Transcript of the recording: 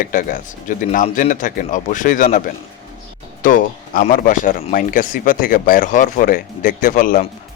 একটা গাছ, যদি নাম জেনে থাকেন অবশ্যই জানাবেন। তো আমার বাসার মাইনকা সিপা থেকে বাইর হওয়ার পরে দেখতে পারলাম।